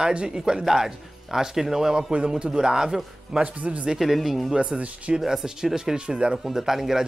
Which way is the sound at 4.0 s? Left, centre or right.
Centre.